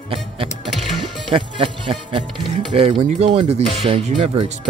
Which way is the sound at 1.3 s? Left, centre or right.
Right.